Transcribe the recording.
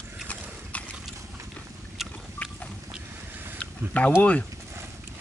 Baboy.